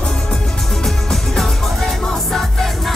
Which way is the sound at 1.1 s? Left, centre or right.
Centre.